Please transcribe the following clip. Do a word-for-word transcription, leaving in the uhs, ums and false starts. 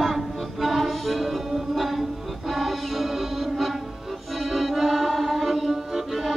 Kashuman, Kashuman, Shuwari.